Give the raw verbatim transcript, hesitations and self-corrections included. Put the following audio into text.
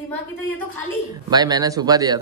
दिमाग की तो ये तो खाली है। भाई मैंने छुपा दिया।